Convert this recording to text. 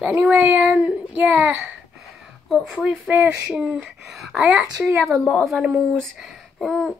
But anyway, yeah, got 3 fish, and I actually have a lot of animals.